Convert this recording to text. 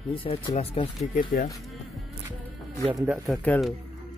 Ini saya jelaskan sedikit ya, biar tidak gagal.